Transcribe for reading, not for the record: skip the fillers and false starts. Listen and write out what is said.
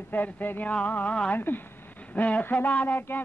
Serseriyan. Xilaleke.